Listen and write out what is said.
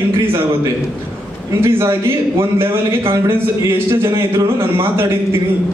Increase ಆಗುತ್ತೆ. Increase ಆಗಿ ಒಂದು ಲೆವೆಲ್ಗೆ ಕಾನ್ಫಿಡೆನ್ಸ್, ಎಷ್ಟೇ ಜನ ಇದ್ರೂ ನಾನು ಮಾತಾಡಿರ್ತೀನಿ.